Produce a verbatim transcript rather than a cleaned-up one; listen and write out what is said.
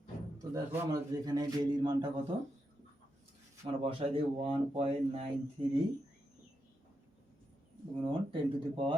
তো দেখো, আমরা যদি এখানে ডেল ইর মানটা কত আমরা বসাই দিই, one point nine three গুণন ten to the power.